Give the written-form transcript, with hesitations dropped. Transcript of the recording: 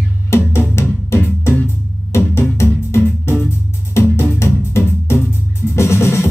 (no speech)